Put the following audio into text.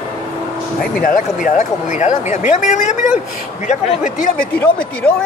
Ay, mírala, mírala, como mírala, mira, mira, mira, mira, mira. Mira cómo me tira, me tiró, me tiró.